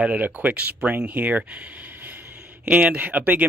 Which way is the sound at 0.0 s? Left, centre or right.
Centre.